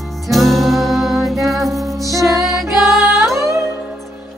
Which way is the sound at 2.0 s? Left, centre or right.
Right.